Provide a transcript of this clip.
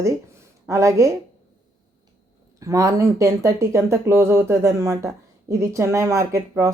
అలాగే మార్నింగ్ 10:30కి అంతా క్లోజ్ అవుతుంది అనమాట. ఇది చెన్నై మార్కెట్.